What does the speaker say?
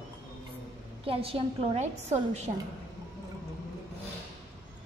Calcium chloride solution.